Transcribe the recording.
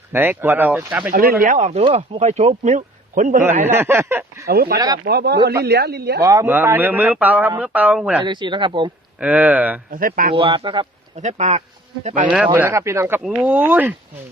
ไหนกวดเอา จับไป เอาลิ้นเลี้ยวออกดูมึงค่อยโชว์นิ้วขนเบิ่งไหลแล้วเอามือปาดออกบ่เอาลิ้นเลี้ยลิ้นเลี้ย บอมือเปล่า มือเปล่าครับมือเปล่าคุณอ่ะ ไปเลยสินะครับผม เออ เอาใส่ปาก กวาดนะครับ เอาใส่ปากใส่ปาก เบิ่งนะคุณอ่ะ นะครับพี่น้องครับ อุ้ย